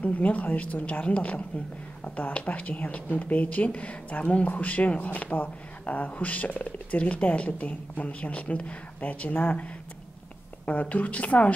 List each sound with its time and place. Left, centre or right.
0.0 s speech: left
1.0 s speech: left
9.3 s speech: left
10.6 s speech: left